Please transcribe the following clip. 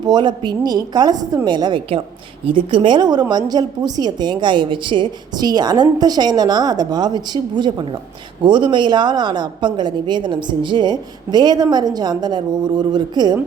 போல் பின்னி கலசத்து மேலே வைக்கணும். இதுக்கு மேலே ஒரு மஞ்சள் பூசிய தேங்காயை வச்சு ஸ்ரீ அனந்த சயனனா அதை பாவிச்சு பூஜை பண்ணணும். கோதுமையிலான ஆன அப்பங்களை நிவேதனம் செஞ்சு வேதம் அறிஞ்ச அந்தனர் ஒருவருக்கு.